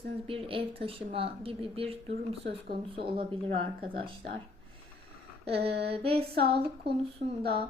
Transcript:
Bir ev taşıma gibi bir durum söz konusu olabilir arkadaşlar. Ve sağlık konusunda.